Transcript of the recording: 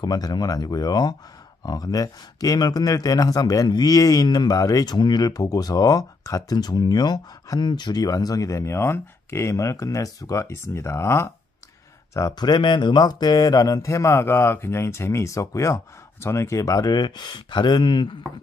것만 되는 건 아니고요. 근데 게임을 끝낼 때는 항상 맨 위에 있는 말의 종류를 보고서 같은 종류 한 줄이 완성이 되면 게임을 끝낼 수가 있습니다. 자, 브레멘 음악대라는 테마가 굉장히 재미있었고요. 저는 이렇게 말을 다른